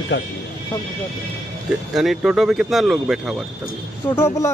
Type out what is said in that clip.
काट लिया। सब काट। यानी टोटो पे कितना लोग बैठा हुआ था तभी? टोटो वाला।